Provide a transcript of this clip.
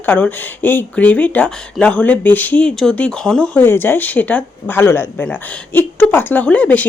কারণ এই গ্রেভিটা না হলে বেশি যদি ঘন হয়ে যায় সেটা ভালো লাগবে না, একটু পাতলা হলে বেশি।